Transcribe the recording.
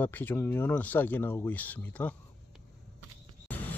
아가피 종류는 싹이 나오고 있습니다.